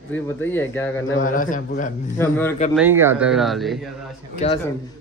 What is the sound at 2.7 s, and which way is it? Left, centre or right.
Speech, centre.